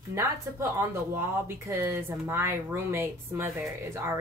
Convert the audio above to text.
Not to put on the wall because my roommate's mother is already